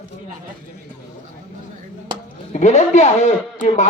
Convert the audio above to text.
विनंती आहे की.